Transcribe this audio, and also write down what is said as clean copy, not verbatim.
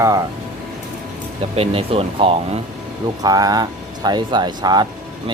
ก็ จะเป็นในส่วนของลูกค้าใช้สายชาร์จ